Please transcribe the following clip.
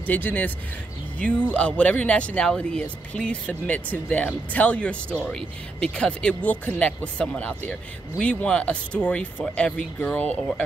Indigenous, you, whatever your nationality is, please submit to them. Tell your story, because it will connect with someone out there. We want a story for every girl or